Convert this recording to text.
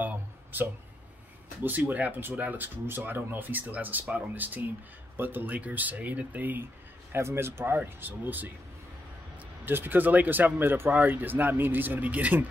So we'll see what happens with Alex Caruso. I don't know if he still has a spot on this team, but the Lakers say that they have him as a priority, so we'll see. Just because the Lakers have him as a priority does not mean that he's going to be getting